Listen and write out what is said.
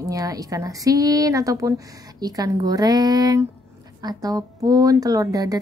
Ikan asin ataupun ikan goreng ataupun telur dadar.